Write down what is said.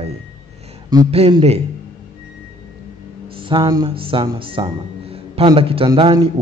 Mpende sana sana sana. Panda kitandani.